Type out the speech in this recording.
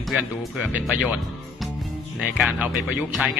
พื่อนๆดูเผื่อเป็นประโยชน์ ในการเอาไปประยุกต์ใช้